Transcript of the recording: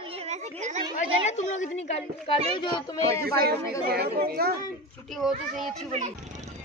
और जाना तुम लोग इतनी काले हो जो तुम्हें छुट्टी हो तो सही अच्छी बनी।